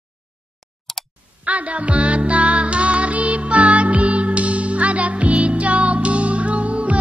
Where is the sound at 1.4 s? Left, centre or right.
Right.